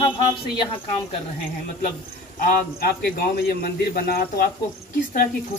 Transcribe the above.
भाव से यहाँ काम कर रहे हैं, मतलब आपके गांव में ये मंदिर बना तो आपको किस तरह की खुशी?